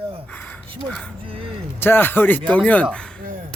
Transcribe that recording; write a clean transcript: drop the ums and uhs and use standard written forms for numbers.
힘을 쓰지. 자, 우리 동현.